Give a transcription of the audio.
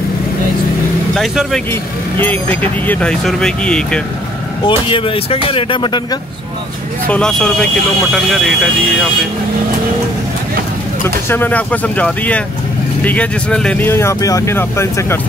250 रुपये की ये एक। देखें जी, ये 250 रुपये की एक है। और ये इसका क्या रेट है मटन का? 1600 रुपये किलो मटन का रेट है जी। ये यहाँ पे लोकेशन मैंने आपको समझा दी है, ठीक है। जिसने लेनी हो यहाँ पे आके रब्ता इनसे कर।